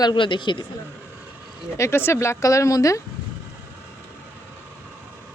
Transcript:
কালারগুলো দেখিয়ে দিব। একটা হচ্ছে ব্ল্যাক কালারের মধ্যে।